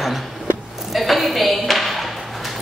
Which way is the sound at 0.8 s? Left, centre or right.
Centre.